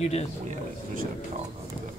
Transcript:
You did. Yeah, we should have called.